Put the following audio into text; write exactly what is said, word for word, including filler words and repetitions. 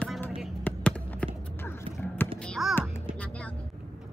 Why I'm over here. Damn. Oh, knocked out.